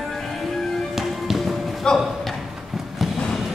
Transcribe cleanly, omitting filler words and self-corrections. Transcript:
Go.